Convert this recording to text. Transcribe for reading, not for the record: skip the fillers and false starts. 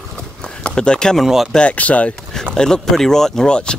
But they're coming right back, so they look pretty right in the right